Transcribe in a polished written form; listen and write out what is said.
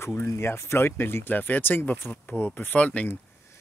Kulden. Jeg er fløjtende ligeglad, for jeg tænker på befolkningen.